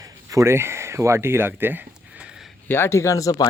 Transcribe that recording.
पुढे वाटीही लागते. या ठिकाणचं पाणी.